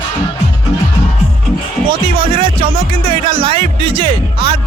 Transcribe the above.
প্রতি বছরের চমক কিন্তু এটা লাইভ ডিজে আর।